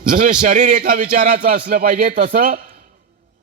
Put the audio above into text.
जसं शरीर एका विचाराचं असलं पाहिजे, तसं.